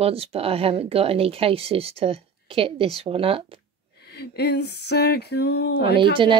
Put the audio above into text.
Once, but I haven't got any cases to kit this one up. It's so cool. I need an